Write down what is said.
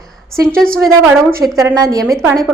सिंचन सुविधा वाढवून शेतकऱ्यांना नियमित पाणी.